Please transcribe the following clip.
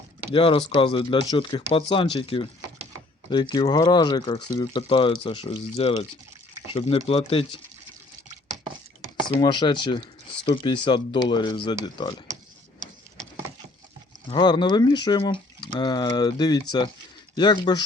Я розказую для чітких пацанчиків, які в гаражиках собі питаються щось зробити, щоб не платити сумасшедші 150 доларів за деталь. Гарно вимішуємо. Дивіться, як би.